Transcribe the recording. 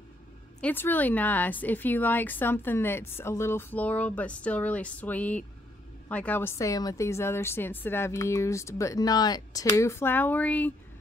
It's really nice if you like something that's a little floral but still really sweet, like I was saying with these other scents that I've used, but not too flowery.